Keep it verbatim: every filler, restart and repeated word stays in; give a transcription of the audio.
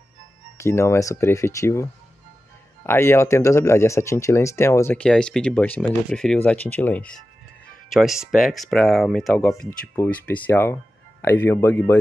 Que não é super efetivo. Aí ela tem duas habilidades, essa Tint Lens, tem a outra que é a Speed Boost, mas eu preferi usar a Tint Lens. Choice Specs para aumentar o golpe do tipo especial. Aí vem o Bug Buzz.